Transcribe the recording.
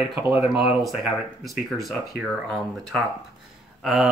A couple other models, they have it, the speakers up here on the top.